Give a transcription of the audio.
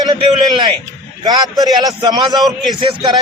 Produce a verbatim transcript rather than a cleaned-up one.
ठेवलेलं नाही का? तर याला समाजावर केसेस करायचे.